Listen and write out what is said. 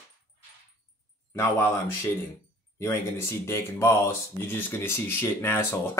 Not while I'm shitting. You ain't gonna see dick and balls. You're just gonna see shit and asshole.